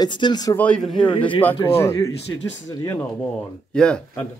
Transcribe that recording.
It's still surviving here in this back wall. You see, this is the inner wall. Yeah. And